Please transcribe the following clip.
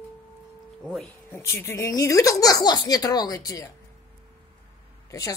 Ой, вы только мой хвост не трогайте. Ты сейчас.